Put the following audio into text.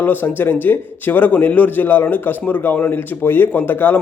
సంచరించి చివరకు నెల్లూరు జిల్లాలోని కసుమూరు గ్రామంలో నిలిచిపోయి కొంతకాలం.